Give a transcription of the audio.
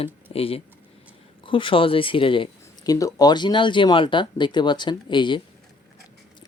এই যে খুব সহজেই ছিঁড়ে যায়। কিন্তু অরিজিনাল যে মালটা দেখতে পাচ্ছেন, এই যে।